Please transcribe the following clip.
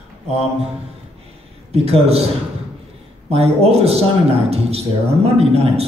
Because my oldest son and I teach there on Monday nights.